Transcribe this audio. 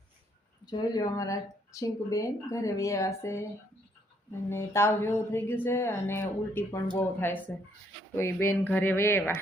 જોઈ લો, અમારા છિંકુબેન ઘરે આવ્યા છે અને તાવ જેવો થઈ ગયું છે અને ઉલટી પણ બહુ થાય છે, તો એ બેન ઘરે વહી આવ્યા.